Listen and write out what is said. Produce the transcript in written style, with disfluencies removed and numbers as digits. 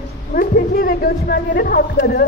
Mülteci ve göçmenlerin hakları.